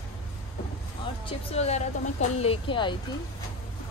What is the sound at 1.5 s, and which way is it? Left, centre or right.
Speech, left.